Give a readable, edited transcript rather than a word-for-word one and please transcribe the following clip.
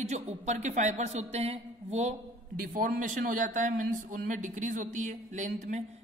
जो ऊपर के फाइबर्स होते हैं वो डिफॉर्मेशन हो जाता है, मीन्स उनमें डिक्रीज होती है लेंथ में।